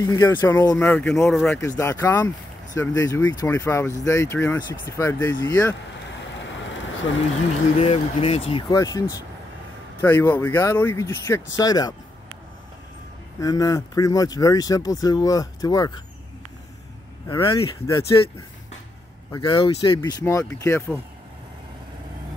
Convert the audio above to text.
You can get us on allamericanautorecords.com, 7 days a week, 24 hours a day, 365 days a year. Somebody's usually there. We can answer your questions, tell you what we got, or you can just check the site out. And pretty much very simple to work. Alrighty, that's it. Like I always say, be smart, be careful.